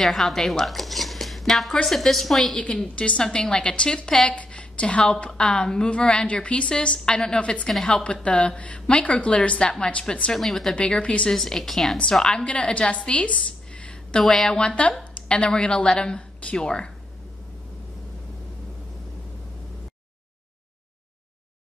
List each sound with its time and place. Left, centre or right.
0.0 s a woman's voice: centre
3.0 s a woman's voice: centre
10.3 s a woman's voice: centre
10.8 s speech: centre
11.3 s a woman's voice: centre
14.2 s a woman's voice: centre